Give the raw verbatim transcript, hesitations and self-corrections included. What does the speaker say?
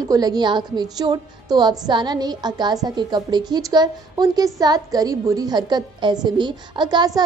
को लगी आंख में चोट तो अफसाना ने अकासा के कपड़े खींचकर उनके साथ करी बुरी हरकत। ऐसे में अकासा।